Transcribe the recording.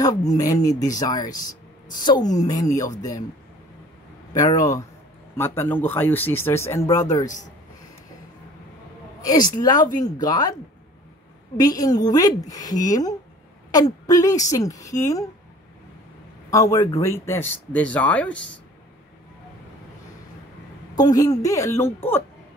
Have many desires. So many of them. Pero, matanong ko kayo, sisters and brothers, is loving God, being with Him, and pleasing Him our greatest desires? Kung hindi, lungkot.